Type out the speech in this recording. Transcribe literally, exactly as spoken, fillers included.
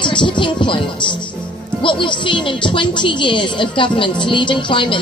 A tipping point. What we've seen in twenty years of governments leading climate